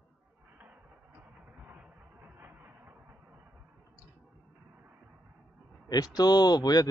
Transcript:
Esto voy a